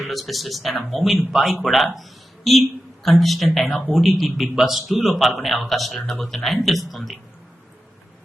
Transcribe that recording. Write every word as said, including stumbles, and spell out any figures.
Specialist అయిన మోమిన్ bye కూడా ఈ కంటెస్టెంట్ అయిన OTT big boss టూలో పాల్గొనే అవకాశాలు ఉండబోతున్నాయని తెలుస్తుంది.